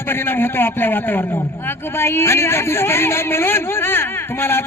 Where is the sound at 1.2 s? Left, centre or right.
Left.